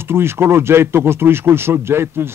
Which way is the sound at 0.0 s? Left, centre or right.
Right.